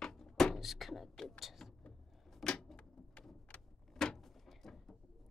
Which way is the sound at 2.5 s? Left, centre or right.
Centre.